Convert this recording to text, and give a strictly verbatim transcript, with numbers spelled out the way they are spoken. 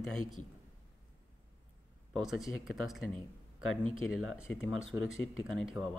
आहे की पावसाची शक्यता असल्याने काढणी केलेला शेतीमाल सुरक्षित ठिकाणी ठेवावा.